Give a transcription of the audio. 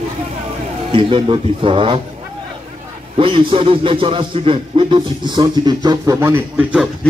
You no know before. When you see all those lecturer students wey dey 50 something, dey jog for morning, dey jog.